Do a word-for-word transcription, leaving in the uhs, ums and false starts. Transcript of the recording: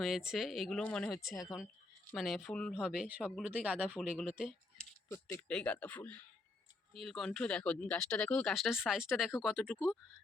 হয়েছে, এগুলোও মনে হচ্ছে এখন মানে ফুল হবে। সবগুলোতেই গাঁদা ফুল, এগুলোতে প্রত্যেকটাই গাঁদা ফুল। নীলকণ্ঠ দেখো, গাছটা দেখো, গাছটার সাইজটা দেখো কতটুকু।